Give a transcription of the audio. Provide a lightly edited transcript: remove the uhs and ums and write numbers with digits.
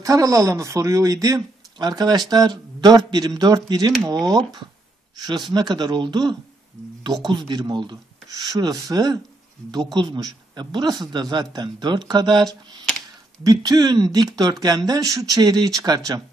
Taralı alanı soruyor idi. Arkadaşlar 4 birim 4 birim hop. Şurası ne kadar oldu? 9 birim oldu. Şurası 9'muş. Burası da zaten 4 kadar. Bütün dikdörtgenden şu çeyreği çıkartacağım.